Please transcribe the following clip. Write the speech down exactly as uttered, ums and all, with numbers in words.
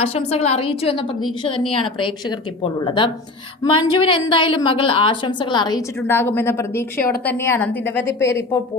ആശംസകൾ അറിയിച്ചു എന്ന പ്രതീക്ഷ തന്നെയാണ് പ്രേക്ഷകർക്ക് ഇപ്പോൾ ഉള്ളത്. മഞ്ജുവിന് എന്തായാലും മകൾ ആശംസകൾ അറിയിച്ചിട്ടുണ്ടാകുമെന്ന പ്രതീക്ഷയോടെ തന്നെയാണ് നിരവധി പേർ ഇപ്പോൾ.